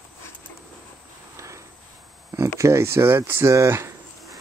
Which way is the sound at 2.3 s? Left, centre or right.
Right.